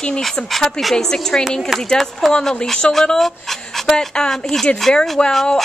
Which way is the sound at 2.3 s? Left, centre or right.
Centre.